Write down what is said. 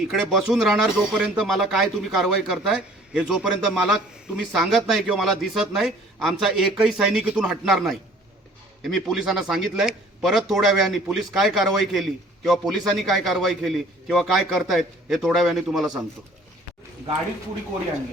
इकडे बसून राहणार जोपर्यंत मला काय तुम्ही कारवाई करताय हे जोपर्यंत मला तुम्ही सांगत नाही किंवा मला दिसत नाही, आमचा एकही सैनिक इथून हटणार नाही, हे मी पोलिसांना सांगितलंय. परत थोड्या वेळाने पोलीस काय कारवाई केली किंवा पोलिसांनी काय कारवाई केली किंवा काय करतायत हे थोड्या वेळाने तुम्हाला सांगतो. गाडीत पुडी कोरी आणली.